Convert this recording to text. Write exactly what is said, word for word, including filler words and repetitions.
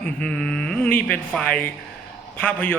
อื้อหือนี่เป็นไฟล์ ภาพยนตร์